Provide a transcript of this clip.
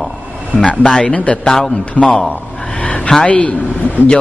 ណា ដៃហ្នឹងទៅតោងថ្មហើយ។